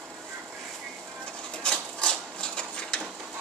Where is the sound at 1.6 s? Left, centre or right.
Centre.